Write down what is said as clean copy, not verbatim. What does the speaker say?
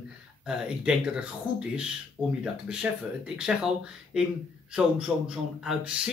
Ik denk dat het goed is om je dat te beseffen. Ik zeg al, in zo'n uitzicht.